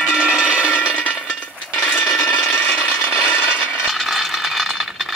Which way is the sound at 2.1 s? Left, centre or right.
Centre.